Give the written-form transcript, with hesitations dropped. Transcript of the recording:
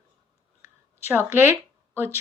Chocolate.